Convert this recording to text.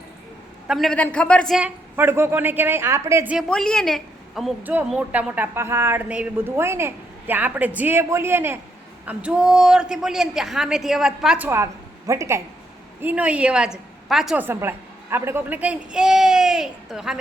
તમને બધાને ખબર છે પડઘો કોને કહેવાય? આપણે જે બોલીએ ને, અમુક જો મોટા મોટા પહાડ ને એવું બધું હોય ને, ત્યાં આપણે જે બોલીએ ને, આમ જોરથી બોલીએ ને, ત્યાં સામેથી અવાજ પાછો આવે, ભટકાય, એનો એ અવાજ પાછો સંભળાય. આપણે કોકને કહીને એ તો સામે.